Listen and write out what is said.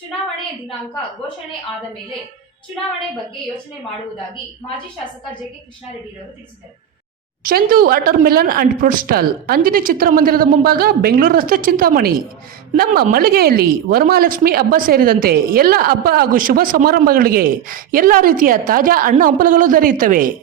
ಚುನಾವಣೆ ದಿನಾಂಕ ಘೋಷಣೆ ಆದ ಮೇಲೆ ಚುನಾವಣೆ ಬಗ್ಗೆ ಯೋಚನೆ ಮಾಡುವುದಾಗಿ ಮಾಜಿ ಶಾಸಕ ಜೆಕೆ ಕೃಷ್ಣಾರೆಡ್ಡಿರವರು ತಿಳಿಸಿದರು. Chandu Water Melon and Fruit Stall, Anjani ಚಿತ್ರಮಂದಿರದ ಮುಂಭಾಗ, ಬೆಂಗಳೂರು ರಸ್ತೆ, ಚಿಂತಾಮಣಿ. ನಮ್ಮ ಮಳಿಗೆಯಲ್ಲಿ ವರಮಹಾಲಕ್ಷ್ಮಿ ಹಬ್ಬ ಸೇರಿದಂತೆ ಎಲ್ಲ ಹಬ್ಬ ಹಾಗೂ ಶುಭ ಸಮಾರಂಭಗಳಿಗೆ ಎಲ್ಲ ರೀತಿಯ ತಾಜಾ ಹಣ್ಣು ಹಂಪಲುಗಳು ದೊರೆಯುತ್ತವೆ.